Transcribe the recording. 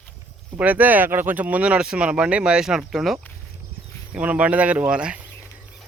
ఇప్పుడైతే అక్కడ కొంచెం ముందు నడుస్తుంది మన బండి, మహేష్ నడుపుతుండు. మన బండి దగ్గర పోవాలి.